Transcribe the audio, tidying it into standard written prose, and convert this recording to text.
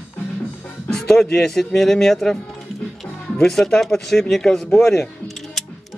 110 миллиметров. Высота подшипника в сборе.